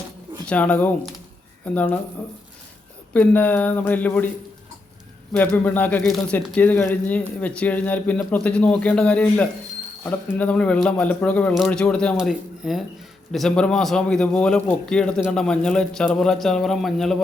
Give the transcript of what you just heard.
ചാണകവും എന്താണ് പിന്നെ നമ്മുടെ എല്ലുപൊടി, വേപ്പിൻ പിണ്ണാക്കൊക്കെ ഇട്ട് സെറ്റ് ചെയ്ത് കഴിഞ്ഞ് വെച്ച് കഴിഞ്ഞാൽ പിന്നെ പ്രത്യേകിച്ച് നോക്കേണ്ട കാര്യമില്ല. അവിടെ പിന്നെ നമ്മൾ വെള്ളം വല്ലപ്പോഴൊക്കെ വെള്ളം ഒഴിച്ച് കൊടുത്താൽ മതി. ഡിസംബർ മാസമാകുമ്പോൾ ഇതുപോലെ പൊക്കിയെടുത്ത് കണ്ട മഞ്ഞൾ ചറപറ ചറപറ മഞ്ഞൾ.